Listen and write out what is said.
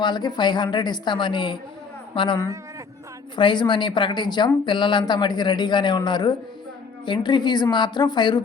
వాళ్ళకి 500 ఇస్తామని మనం ప్రైజ్ మనీ ప్రకటించాం. పిల్లలంతా మటుకు రెడీగానే ఉన్నారు. ఎంట్రీ ఫీజు మాత్రం 5.